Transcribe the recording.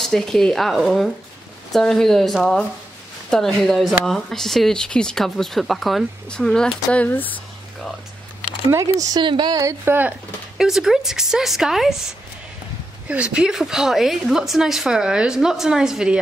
Sticky at all. Don't know who those are. Don't know who those are. Nice to see the jacuzzi cover was put back on. Some leftovers. Oh, God. Megan's still in bed, but it was a great success, guys. It was a beautiful party. Lots of nice photos, lots of nice videos.